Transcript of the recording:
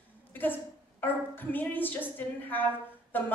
Because our communities just didn't have the